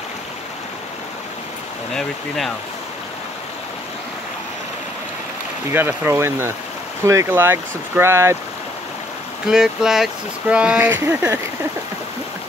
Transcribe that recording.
And everything else. You got to throw in the click, like, subscribe. Click, like, subscribe.